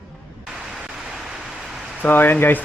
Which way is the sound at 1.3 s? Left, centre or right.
Centre.